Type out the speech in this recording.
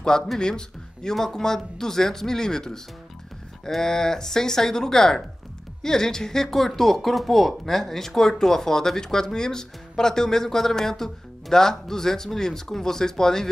24mm e uma com uma 200mm, sem sair do lugar. E a gente recortou, cropou, né? A gente cortou a foto da 24mm para ter o mesmo enquadramento da 200mm. Como vocês podem ver.